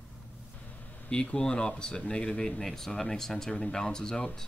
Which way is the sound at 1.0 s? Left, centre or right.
Left.